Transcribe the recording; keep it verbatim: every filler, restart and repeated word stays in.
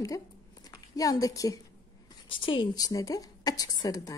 Şimdi yandaki çiçeğin içine de açık sarıdan.